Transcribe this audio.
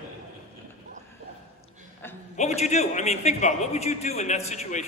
What would you do? I mean, think about it. What would you do in that situation?